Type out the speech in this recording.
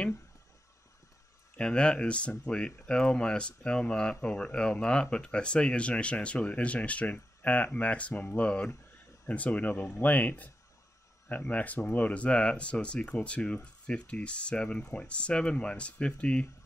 And that is simply L minus L naught over L naught. But I say engineering strain, it's really the engineering strain at maximum load. And so we know the length at maximum load is that. So it's equal to 57.7 minus 50.